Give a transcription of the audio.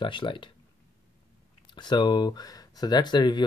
Flashlight. So that's the review.